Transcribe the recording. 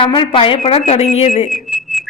பயப்பட தொடங்கியது.